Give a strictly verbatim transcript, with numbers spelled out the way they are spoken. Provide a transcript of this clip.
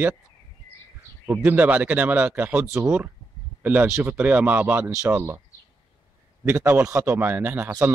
وبنبدا بعد كده نعملها كحوض زهور اللي هنشوف الطريقة مع بعض ان شاء الله. دي كانت أول خطوة معانا، ان إحنا حصلنا.